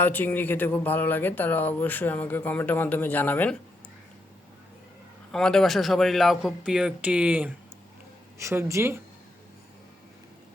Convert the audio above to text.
চিংড়ি খেতে খুব ভালো লাগে তারা অবশ্যই আমাকে কমেন্টের মাধ্যমে জানাবেন। আমাদের বাসায় সবারই লাউ খুব প্রিয় একটি সবজি।